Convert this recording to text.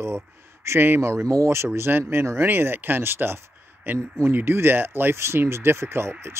or shame or remorse or resentment or any of that kind of stuff. And when you do that, life seems difficult. It